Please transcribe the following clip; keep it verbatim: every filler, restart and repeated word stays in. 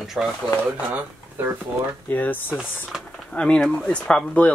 Truckload, huh? Third floor. Yeah, this is, I mean, it's probably